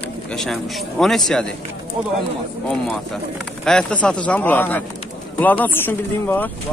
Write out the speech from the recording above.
Qəşəng quşdur. O neçədir? O da 10 manat. 10 manata. Həyətdə satırsan bunlardan? Bunlardan uçuşun bildiyin var?